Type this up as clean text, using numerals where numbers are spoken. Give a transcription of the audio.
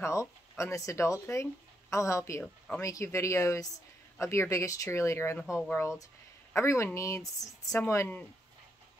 Help on this adult thing? I'll help you. I'll make you videos. I'll be your biggest cheerleader in the whole world. Everyone needs someone.